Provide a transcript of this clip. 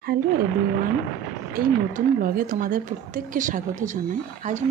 Hello everyone, এই নতুন ব্লগে তোমাদের প্রত্যেককে স্বাগত জানাই। আজ।